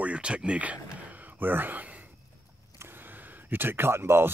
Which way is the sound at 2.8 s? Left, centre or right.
Right.